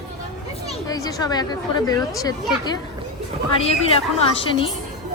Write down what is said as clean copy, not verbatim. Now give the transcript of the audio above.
এই যে সব এক এক করে বেরোচ্ছে এর থেকে। আরিয়াবীর এখনো আসেনি।